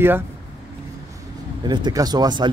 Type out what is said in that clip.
En este caso va a salir.